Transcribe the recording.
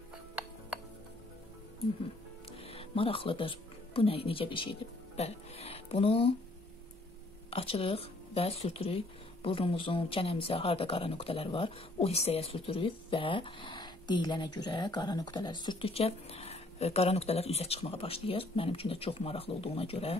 Maraqlıdır. Bu necə bir şeydir? Bəli. Bunu açırıq və sürtürük. Burnumuzun, çənəmizə harda qara nöqtələr var, o hissəyə sürtürük və deyilənə görə qara nöqtələr sürtdükcə qara nöqtələr üzə çıxmağa başlayır. Mənim üçün də çox maraqlı olduğuna görə.